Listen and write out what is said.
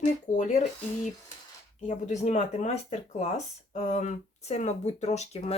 Колір, і я буду знімати майстер-клас. Це, мабуть, трошки в мене.